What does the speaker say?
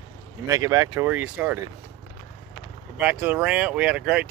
You make it back to where you started. We're back to the ramp. We had a great